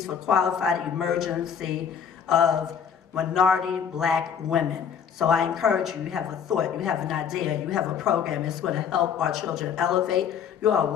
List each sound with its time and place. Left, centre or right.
0.0 s a woman's voice: centre